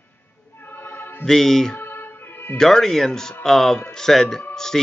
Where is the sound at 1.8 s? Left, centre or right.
Left.